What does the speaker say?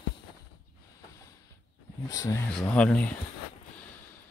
І все, загальний.